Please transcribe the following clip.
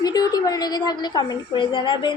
ভিডিওটি ভালো লেগে থাকলে কমেন্ট করে জানাবেন।